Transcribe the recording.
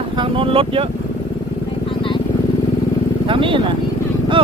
ทางโน้นรถเยอะ ไปทางไหน ทางนี้นะ